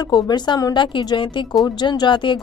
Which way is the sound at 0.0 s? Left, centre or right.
Left.